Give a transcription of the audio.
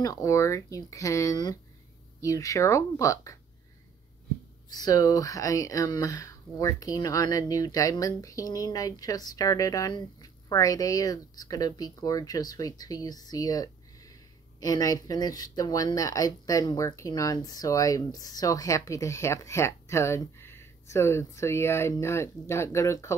Or you can use your own book. So I am working on a new diamond painting I just started on Friday. It's going to be gorgeous. Wait till you see it. And I finished the one that I've been working on, so I'm so happy to have that done. So yeah, I'm not going to